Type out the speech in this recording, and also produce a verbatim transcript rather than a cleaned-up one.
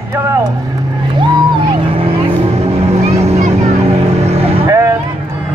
Jawel. En